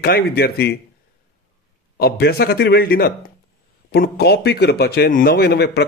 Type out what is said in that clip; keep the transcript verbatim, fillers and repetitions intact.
कांय विद्यार्थी अभ्यासा खातीर वेळ दिनात, पूण कॉपी करपाचे नवे नवे.